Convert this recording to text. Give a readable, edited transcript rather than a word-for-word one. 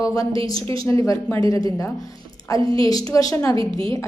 ಒಂದು ಇನ್ಸ್ಟಿಟ್ಯೂಷನಲ್ಲಿ ವರ್ಕ್ ಮಾಡಿರೋದ್ರಿಂದ ಅಲ್ಲಿ ಎಷ್ಟು ವರ್ಷ ನಾವಿದ್ವಿ.